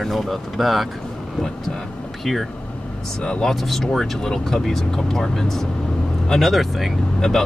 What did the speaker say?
I don't know about the back, but up here, it's lots of storage, little cubbies and compartments. Another thing about